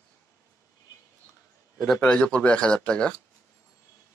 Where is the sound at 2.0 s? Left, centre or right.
Centre.